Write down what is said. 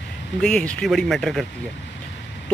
क्योंकि ये हिस्ट्री बड़ी मैटर करती है।